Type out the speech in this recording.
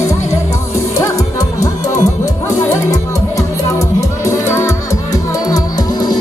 ใช่เลือดน้องเพื่อของน้องละฮักโกเพื่อนของกระเทยอยากเอาให้ดังเศร้าหัวหา